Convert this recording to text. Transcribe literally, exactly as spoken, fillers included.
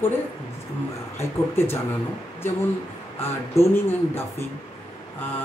করে হাইকোর্টকে জানানো, যেমন ডোনিং অ্যান্ড ডাফিং।